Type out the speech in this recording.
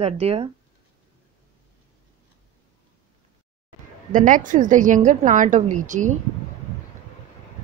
Are there. The next is the younger plant of lychee.